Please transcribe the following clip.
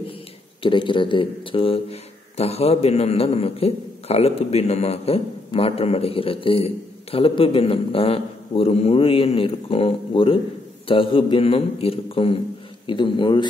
கிடைக்கிறது. ஸோ தகா பின்னம் தான் நமக்கு கலப்பு பின்னமாக மாற்றமடைகிறது. கலப்பு பின்னம்னா ஒரு முழு எண் இருக்கும், ஒரு தகு பின்னம் இருக்கும். இது முழு.